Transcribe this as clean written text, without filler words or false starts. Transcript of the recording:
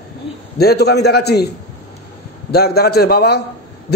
দে তোকে আমি দেখাচ্ছি, দেখ দেখাচ্ছে বাবা।